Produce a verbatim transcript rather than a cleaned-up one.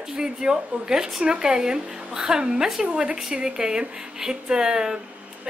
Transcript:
فيديو وقلت شنو كاين، واخا ماشي هو داكشي اللي كاين، حيت.